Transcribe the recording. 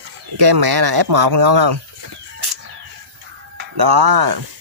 Cái em mẹ nè, F1 ngon không? Đó.